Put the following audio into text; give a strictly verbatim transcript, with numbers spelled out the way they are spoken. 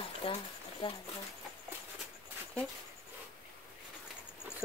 Da, da, da. Okay.